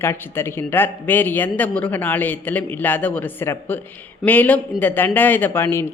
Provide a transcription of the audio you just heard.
காட்சி தருகின்றார். வேறு எந்த முருகன் ஆலயத்திலும் இல்லாத ஒரு சிறப்பு. மேலும் இந்த தண்டாயுதபாணியின்